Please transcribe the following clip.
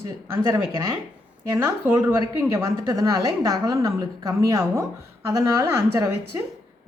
5.5 வைக்கிறேன். ஏன்னா ஷோல்டர் வரைக்கும் இங்கே வந்துட்டதுனால இந்த அகலம் நம்மளுக்கு கம்மியாகும். அதனால் 5.5 வச்சு.